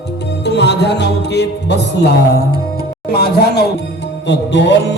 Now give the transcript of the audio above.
तू माझ्या नौकेत बसला, माझ्या तर दोन.